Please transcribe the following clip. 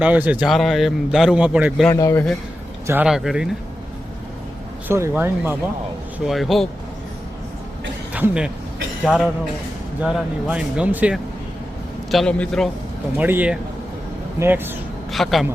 આવે છે ઝારા, એમ દારૂમાં પણ એક બ્રાન્ડ આવે છે ઝારા કરીને, સોરી, વાઇનમાં પણ. સો I hope તમને ઝારાની વાઇન ગમશે. ચાલો મિત્રો, તો મળીએ નેક્સ્ટ ફાકામાં.